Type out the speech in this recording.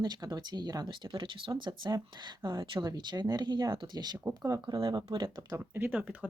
До цієї радості. До речі, сонце — це чоловіча енергія, а тут є ще кубкова королева поряд, тобто відео підходить.